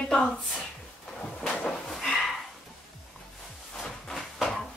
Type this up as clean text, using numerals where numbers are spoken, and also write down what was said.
Palce.